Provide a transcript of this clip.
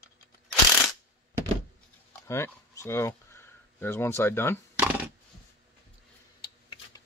Alright, so there's one side done.